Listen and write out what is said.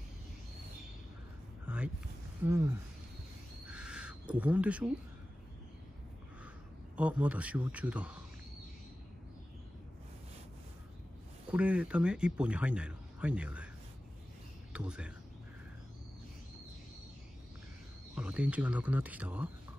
はい。うん。5本でしょ。あ、まだ使用中だ。これダメ？ 1本に入んないの？入んないよね。当然。あら、電池がなくなってきたわ。